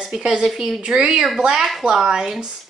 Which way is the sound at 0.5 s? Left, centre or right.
Centre.